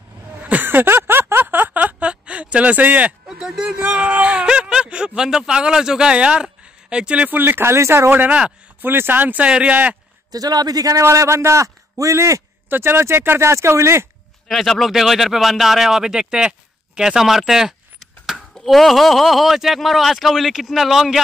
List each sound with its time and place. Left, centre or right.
0.4 s a sound: right
3.3 s a sound: centre
3.8 s whimper: right
7.2 s speech: right
8.1 s speech: right
10.3 s a man's voice: right
11.0 s a man's voice: right
12.6 s speech: right
13.4 s speech: right
14.5 s speech: centre